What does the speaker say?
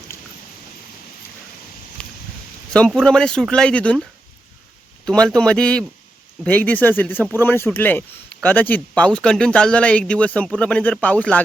संपूर्णपणे सुटला आहे तिथून. तुम्हाला तो मध्ये भेग दिसत असेल, ते संपूर्णपणे सुटले आहे. कदाचित पाऊस कंटिन्यू चालू झाला एक दिवस, संपूर्णपणे जर पाऊस लाग.